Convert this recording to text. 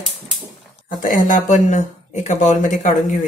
आता ह्याला आपण एका बाउलमध्ये काढून घेऊया.